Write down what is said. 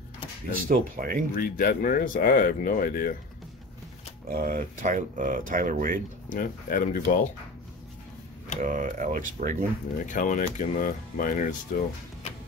He's still playing? Reid Detmers? I have no idea. Tyler Wade. Yeah. Adam Duvall. Alex Bregman. Yeah, Kelenic in the minors still.